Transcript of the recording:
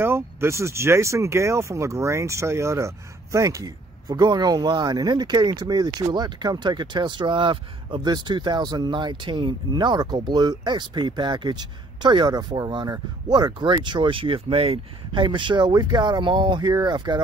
This is Jason Gale from LaGrange Toyota. Thank you for going online and indicating to me that you would like to come take a test drive of this 2019 Nautical Blue XP package Toyota 4Runner. What a great choice you have made. Hey, Michelle, we've got them all here. I've got